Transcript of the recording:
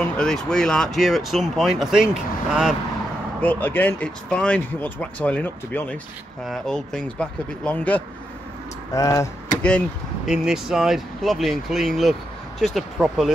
Of this wheel arch here at some point, I think. But again, it's fine. It wants Waxoyling up, to be honest. Hold things back a bit longer. Again, in this side, lovely and clean look. Just a proper little